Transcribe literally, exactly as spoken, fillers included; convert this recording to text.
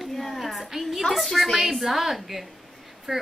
Yeah. It's, I need this for How much is my this? blog. For